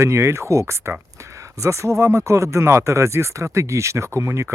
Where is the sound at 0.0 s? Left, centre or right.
Right.